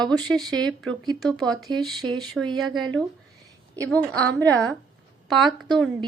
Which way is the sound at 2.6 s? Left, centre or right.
Centre.